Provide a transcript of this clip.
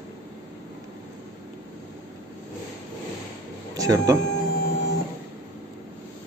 ¿Cierto?